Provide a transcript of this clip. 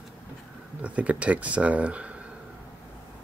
I think it takes